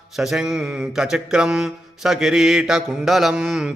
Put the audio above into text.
సశంఖచక్రం సకిరీటకుండలం.